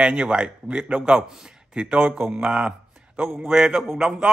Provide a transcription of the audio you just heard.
Như vậy biết đúng không? Thì tôi cũng về, tôi cũng đóng góp.